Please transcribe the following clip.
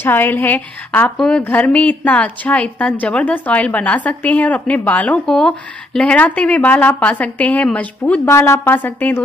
Oil है। आप घर में इतना अच्छा, इतना ज़बरदस्त ऑयल बना सकते हैं और अपने बालों को लहराते हुए बाल आप पा सकते हैं, मजबूत बाल आप पा सकते हैं।